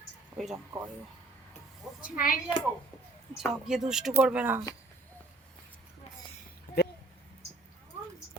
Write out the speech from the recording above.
ওইরকম করে ও। যাও গিয়ে দুষ্টু করবে না।